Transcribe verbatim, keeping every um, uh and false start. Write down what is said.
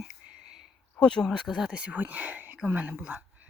Хочу вам розказати сьогодні, яка в мене була.